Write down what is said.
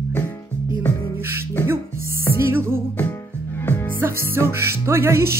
и нынешнюю силу, за все, что я еще.